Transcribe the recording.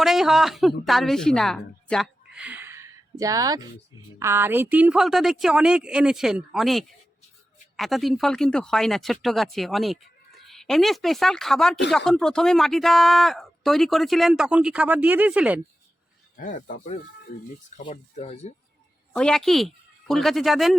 করেই হয়, তার বেশি না। যাক যাক। আর এই তিন ফল তো দেখছি অনেক এনেছেন, অনেক। এত তিন ফল কিন্তু হয় না ছোট্ট গাছে, অনেক। এমনি স্পেশাল খাবার কি যখন প্রথমে মাটিটা তৈরি করেছিলেন তখন কি খাবার দিয়ে দিয়েছিলেন? হ্যাঁ, তারপরে ওই মিক্স খাবার দিতে হয় যে। ওই একই ফুল গাছে যা দেন।